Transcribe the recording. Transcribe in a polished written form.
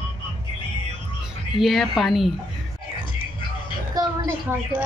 ये है पानी।